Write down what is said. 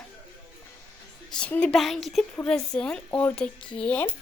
Şimdi ben gidip Uraz'ın oradaki.